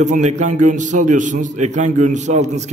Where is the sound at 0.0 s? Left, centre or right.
Right.